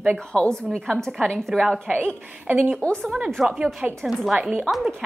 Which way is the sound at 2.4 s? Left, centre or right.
Right.